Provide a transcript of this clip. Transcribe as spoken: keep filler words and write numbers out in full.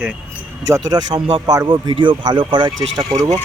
যতটা সম্ভব পারবো ভিডিও ভালো করার চেষ্টা করব।